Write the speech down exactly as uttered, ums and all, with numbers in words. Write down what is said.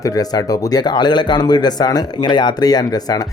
ഒരു രസമാട്ടോ. പുതിയ ആളുകളെ കാണുമ്പോൾ ഒരു രസമാണ്, ഇങ്ങനെ യാത്ര ചെയ്യാൻ രസമാണ്.